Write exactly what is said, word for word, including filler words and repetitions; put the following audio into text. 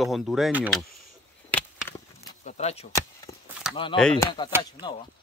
Los hondureños. Catracho. No, no, Ey. Catracho, no.